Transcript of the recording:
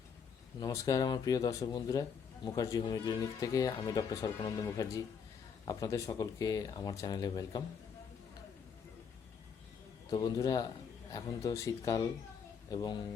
নমস্কার আমার প্রিয় দর্শক বন্ধুরা, মুখার্জি হোমিও ক্লিনিক থেকে আমি ডক্টর সর্বানন্দ মুখার্জি আপনাদের সকলকে আমার চ্যানেলে welcome. তো বন্ধুরা, এখন তো শীতকাল এবং